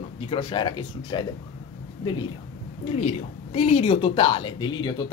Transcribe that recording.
Di crociera, che succede? Delirio, delirio, delirio totale, delirio totale.